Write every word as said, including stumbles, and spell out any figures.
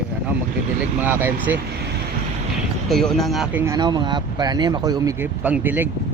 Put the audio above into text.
Ano, magdidilig mga ka-M C. Tuyo na ang aking ano, mga pananim. Ako'y umigib pang dilig.